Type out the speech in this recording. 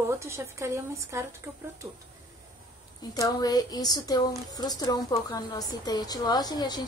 Outro já ficaria mais caro do que o produto. Então isso frustrou um pouco a nossa ideia de loja e a gente